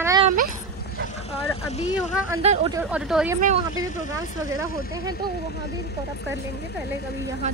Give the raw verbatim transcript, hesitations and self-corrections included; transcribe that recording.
है हमें। और अभी वहाँ अंदर ऑडिटोरियम है, वहाँ पे भी प्रोग्राम्स वगैरह होते हैं, तो वहाँ भी कवर अप कर लेंगे। पहले कभी यहाँ।